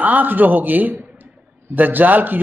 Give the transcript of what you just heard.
आंख जो होगी दज्जाल की।